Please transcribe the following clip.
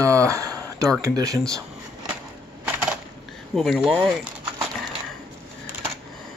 Dark conditions. Moving along.